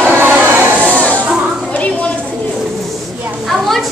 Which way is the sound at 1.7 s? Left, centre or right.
Left.